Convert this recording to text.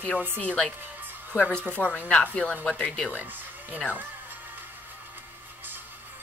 You don't see, like, whoever's performing not feeling what they're doing, you know.